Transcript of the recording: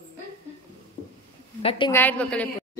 Cutting ಆಯ್ತು ಬಕ್ಕಲೆ.